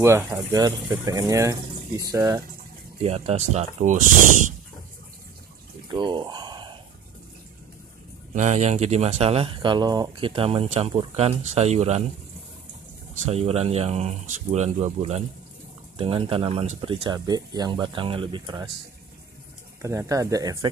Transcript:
Buah agar ppm-nya bisa di atas 100. Itu. Nah, yang jadi masalah kalau kita mencampurkan sayuran yang sebulan dua bulan dengan tanaman seperti cabai yang batangnya lebih keras, ternyata ada efek.